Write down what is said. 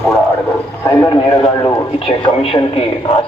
కూడా అడగరు. సైబర్ నేరగాళ్లు ఇచ్చే కమిషన్ కి.